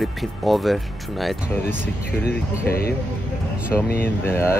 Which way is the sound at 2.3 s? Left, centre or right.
Left.